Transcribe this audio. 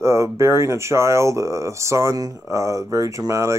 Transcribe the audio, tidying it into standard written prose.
Bearing a child, a son, very dramatic.